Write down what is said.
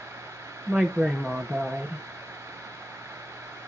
My grandma died.